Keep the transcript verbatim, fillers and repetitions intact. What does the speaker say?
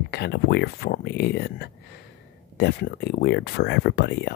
Kind of weird for me and definitely weird for everybody else.